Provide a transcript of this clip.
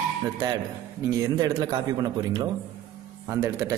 இந்த தேர்ட் நீங்கள் எந்த இடத்துல காப்பி பண்ண போகிறீங்களோ அந்த இடத்த.